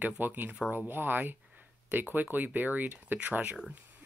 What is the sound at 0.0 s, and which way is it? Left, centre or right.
Speech, right.